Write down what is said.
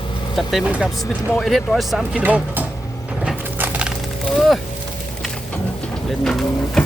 จัดเต็มกับ Sumitomo SH 103-6 เล่น